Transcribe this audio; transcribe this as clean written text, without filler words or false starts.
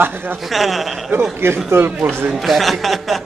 Luego quieren todo el porcentaje.